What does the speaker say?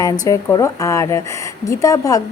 Enjoy করো। আর গীতা।